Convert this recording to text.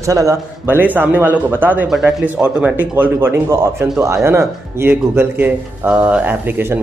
अच्छा लगा, भले ही सामने वालों को बता दें, but at least automatic call recording का ऑप्शन तो आया ना ये गूगल के एप्लीकेशन में।